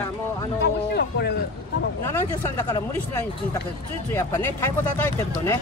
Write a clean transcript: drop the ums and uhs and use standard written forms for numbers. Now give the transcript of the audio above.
もうこれ73だから無理しないんだけど、ついついやっぱね、太鼓叩いてるとね。